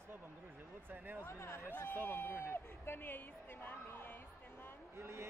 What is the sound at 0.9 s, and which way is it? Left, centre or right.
Speech, right.